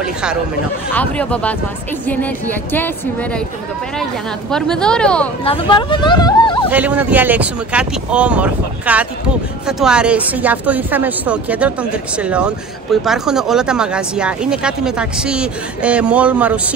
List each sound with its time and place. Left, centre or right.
0.0 s speech: centre
2.7 s speech: centre
4.5 s speech: centre
5.4 s speech: centre
6.7 s speech: centre